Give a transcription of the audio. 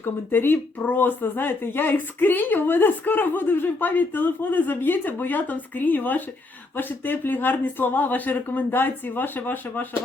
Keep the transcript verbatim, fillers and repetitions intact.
Коментарі просто, знаєте, я їх скріню, у мене скоро буде вже пам'ять телефону заб'ється, бо я там скріню ваші, ваші теплі, гарні слова, ваші рекомендації, ваше, ваше, ваше,